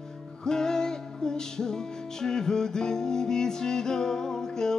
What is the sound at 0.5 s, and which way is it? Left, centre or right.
Music, centre.